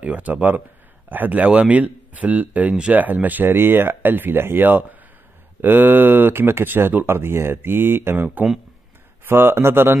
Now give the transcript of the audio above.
يعتبر أحد العوامل في إنجاح المشاريع الفلاحية. كما كتشاهدوا الأرضية هذه أمامكم، فنظرا.